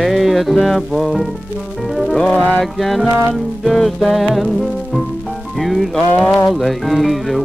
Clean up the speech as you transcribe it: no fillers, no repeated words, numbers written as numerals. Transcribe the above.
Say it simple so I can understand. Use all the easy.